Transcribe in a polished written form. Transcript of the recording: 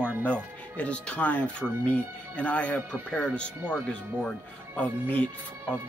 Milk. It is time for meat, and I have prepared a smorgasbord of meat of